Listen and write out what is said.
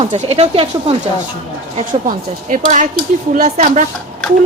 এটাও কি 150? 150। এরপর আর কি কি ফুল আছে আমরা ফুল।